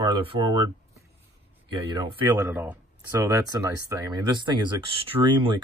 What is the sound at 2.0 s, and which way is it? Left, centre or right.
Speech, centre.